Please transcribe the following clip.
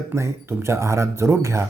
नाही, तुमच्या आहारात जरूर घ्या.